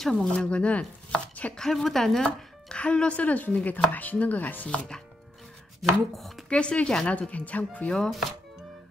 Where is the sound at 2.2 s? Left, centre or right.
Left.